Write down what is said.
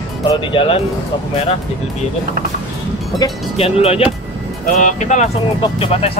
Kalau di jalan lampu merah jadi lebih irit. Oke, sekian dulu aja. Kita langsung untuk coba tes.